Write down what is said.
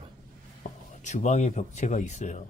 주방에 벽체가 있어요.